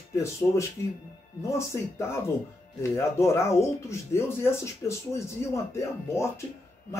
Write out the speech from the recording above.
Pessoas que não aceitavam adorar outros deuses, e essas pessoas iam até a morte.